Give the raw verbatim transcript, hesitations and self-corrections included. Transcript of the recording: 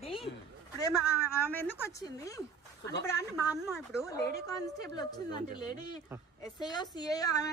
ఇప్పుడేమో ఆ- ఆమె ఎందుకు వచ్చింది అంటే ఇప్పుడు అంటే మా అమ్మ ఇప్పుడు లేడీ కానిస్టేబుల్ వచ్చిందంటే లేడీ ఎస్ఐఓ సిఐఓ ఆమె.